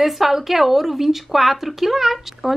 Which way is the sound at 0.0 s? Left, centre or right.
Centre.